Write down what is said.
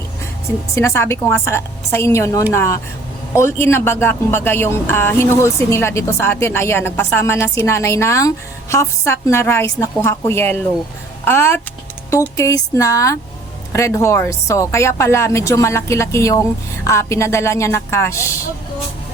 Sinasabi ko nga sa inyo, no, na all in na baga, kumbaga yung hinuhulsin nila dito sa atin. Ayan, nagpasama na si nanay ng half sack na rice na kuha ko yellow at 2 case na Red Horse. So, kaya pala medyo malaki-laki yung pinadala niya na cash.